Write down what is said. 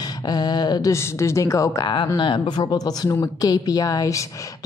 Dus denk ook aan bijvoorbeeld wat ze noemen KPI's.